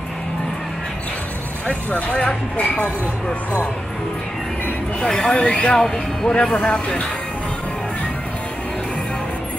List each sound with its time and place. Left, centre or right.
1.7 s speech: left
5.0 s speech: centre
5.8 s speech: centre
6.3 s speech: left